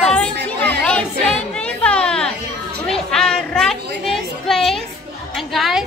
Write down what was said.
Valentina and River. We are rocking this place. And guys,